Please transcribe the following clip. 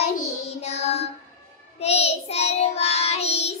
ते सर्वाही.